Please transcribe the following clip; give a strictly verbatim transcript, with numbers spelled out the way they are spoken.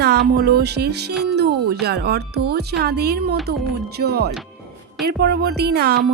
নাম হলো শীর্ষেন্দু, যার অর্থ চাঁদের মতো উজ্জ্বল। এর পরবর্তী নাম।